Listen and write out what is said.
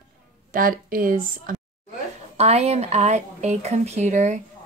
That is, I am at a computer.